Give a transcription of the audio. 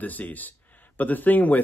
Disease. But the thing with